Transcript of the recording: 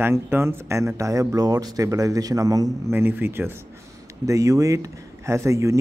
Tank turns and a tire blowout stabilization among many features. The U8 has a unique